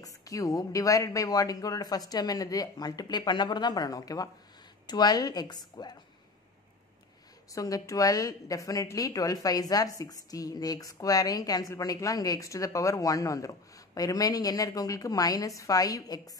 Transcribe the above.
X cube divided by what? இங்கே உள்ள first term என்னது? மல்டிப்ளை பண்ண பிறகு தான் பண்ணணும், ஓகேவா? 12 x square. So இங்கே 12, definitely 12 fives are 60. இந்த எக்ஸ் ஸ்கொயரையும் கேன்சல் பண்ணிக்கலாம். இங்கே x to the power 1 வந்துடும். ரிமைனிங் என்ன இருக்குது உங்களுக்கு? Minus five X.